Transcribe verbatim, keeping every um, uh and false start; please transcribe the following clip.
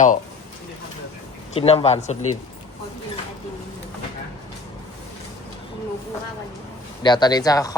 กินน้ำหวานสุดฤทธิ์ ขอกินไอติม ผมหนูปูมากวันนี้ เดี๋ยวตอนนี้จะ